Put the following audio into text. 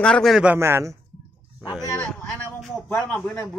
Ngarep kene, Mbah Man. Tapi enek wong mobile mambu nang.